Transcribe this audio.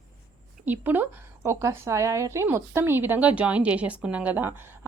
ఇప్పుడు ఒకసారి మొత్తం ఈ విధంగా జాయిన్ చేసేసుకున్నాం కదా.